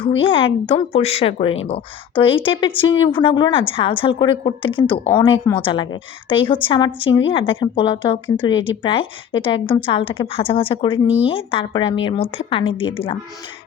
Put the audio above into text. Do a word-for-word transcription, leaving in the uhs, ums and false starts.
ধুয়ে একদম পরিষ্কার করে নিব। তো এই টাইপের চিংড়ি ভুনাগুলো না ঝাল ঝাল করে করতে কিন্তু অনেক মজা লাগে। তো এই হচ্ছে আমার চিংড়ি। আর দেখেন পোলাওটাও কিন্তু রেডি প্রায়। এটা একদম চালটাকে ভাজা ভাজা করে নিয়ে তারপরে আমি এর মধ্যে পানি দিয়ে দিলাম।